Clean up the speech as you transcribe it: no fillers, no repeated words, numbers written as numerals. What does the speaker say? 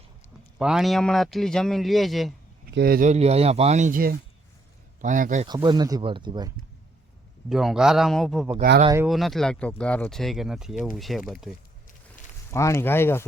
પાણી હમણાં આટલી જમીન લે છે કે જોઈ લ્યો, અહીંયા પાણી છે, પણ અહીંયા કંઈ ખબર નથી પડતી ભાઈ. જો હું ગારામાં ઊભો, પણ ગારા એવો નથી લાગતો કે ગારો છે કે નથી, એવું છે બધું. પાણી ગાય ગા.